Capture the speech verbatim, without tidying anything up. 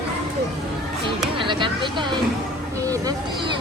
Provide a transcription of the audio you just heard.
Eh, janganlah katakan. Eh, nanti.